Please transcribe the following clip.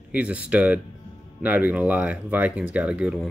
He's a stud. Not even gonna lie. Vikings got a good one.